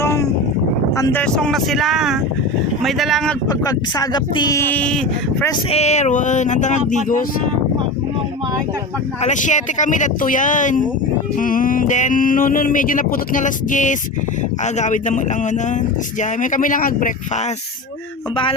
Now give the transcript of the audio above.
Thundersong na sila. May dala nga pagsagap ti fresh air, wen, anda nga agdigos. Alas 7 kami datoyen. Then, no medyo naputot nga alas 10, agawid na met lang, ano. Kasdiay, may kami lang ag-breakfast. Bahala.